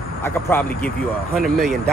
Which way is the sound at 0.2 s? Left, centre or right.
Centre.